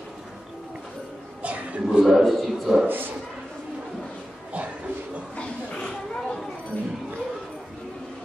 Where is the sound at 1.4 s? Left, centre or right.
Right.